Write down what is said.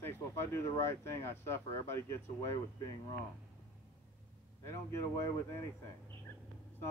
Thinks, well, if I do the right thing, I suffer. Everybody gets away with being wrong. They don't get away with anything. It's not.